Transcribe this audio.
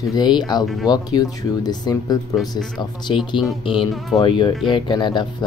Today I'll walk you through the simple process of checking in for your Air Canada flight.